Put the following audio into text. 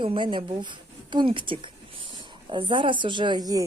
У мене був пунктик. Зараз уже є.